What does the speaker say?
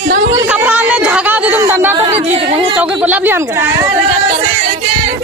दमकल कपड़ा ने झागा दे तुम डंडा टोकरी दी चौकी पर लब लियान।